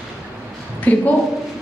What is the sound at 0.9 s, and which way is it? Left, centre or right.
Speech, centre.